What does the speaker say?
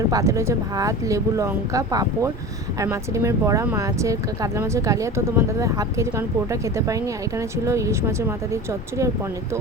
পাতে রয়েছে ভাত, লেবু, লঙ্কা, পাঁপড় আর মাছের ডিমের বড়া, কাতলা মাছের কালিয়া। তো তোমার দাদাভাই হাফ খেয়েছে, কারণ পুরোটা খেতে পারিনি। আর এখানে ছিল ইলিশ মাছের মাথা দিয়ে চচ্চড়ি আর পনির। তো।